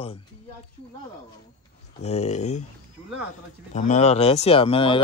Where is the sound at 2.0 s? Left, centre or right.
Left.